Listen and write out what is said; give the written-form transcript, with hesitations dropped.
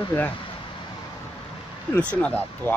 Io non sono adatto.